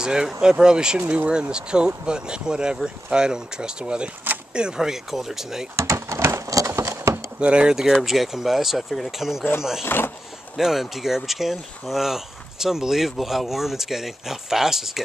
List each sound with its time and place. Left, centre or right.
0.0 s speech: centre
5.8 s a sound: right
7.3 s speech: right
9.8 s speech: left
10.6 s speech: centre